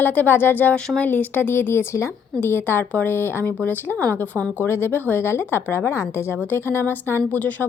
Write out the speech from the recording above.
বেলাতে বাজার যাওয়ার সময় লিস্টটা দিয়ে দিয়েছিলাম, দিয়ে তারপরে আমি বলেছিলাম আমাকে ফোন করে দেবে হয়ে গেলে, তারপর আবার আনতে যাব। তো এখানে আমার স্নান পুজো সব।